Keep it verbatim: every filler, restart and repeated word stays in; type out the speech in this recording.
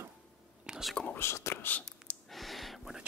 No sé cómo vosotros. Bueno,